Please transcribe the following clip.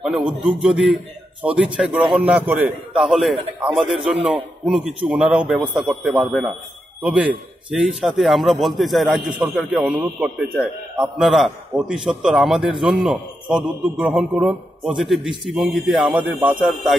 মানে উদ্যোগ যদি সদিচ্ছায় গ্রহণ না করে, তাহলে আমাদের জন্য কোনো কিছু ওনারাও ব্যবস্থা করতে পারবে না। তবে সেই সাথে আমরা বলতে চাই, রাজ্য সরকারকে অনুরোধ করতে চাই, আপনারা অতি সত্বর আমাদের জন্য সদ উদ্যোগ গ্রহণ করুন, পজিটিভ দৃষ্টিভঙ্গিতে আমাদের বাঁচার।